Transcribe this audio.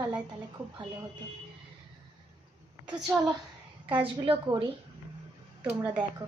তাহলে খুব ভালো হতো। তো চলো কাজগুলো করি, তোমরা দেখো।